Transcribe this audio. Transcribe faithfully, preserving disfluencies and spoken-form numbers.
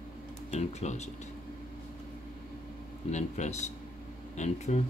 and close it, and then press enter.